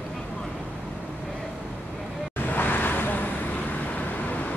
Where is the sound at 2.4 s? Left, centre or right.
Left.